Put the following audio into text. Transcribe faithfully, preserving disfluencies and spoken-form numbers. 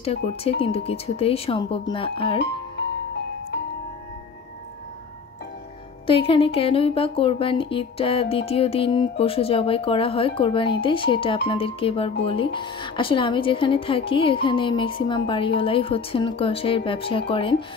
করছে, কিন্তু কিছুতেই সম্ভব না আর। তো এখানে কেনই বা কোরবান ঈদটা দ্বিতীয় দিন পশু জবাই করা হয় কোরবান ঈদে, সেটা আপনাদেরকে এবার বলি। আসলে আমি যেখানে থাকি এখানে ম্যাক্সিমাম বাড়িওয়ালাই হচ্ছেন কসাইয়ের ব্যবসা করেন।